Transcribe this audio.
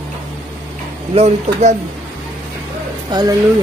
Glory to God. Hallelujah.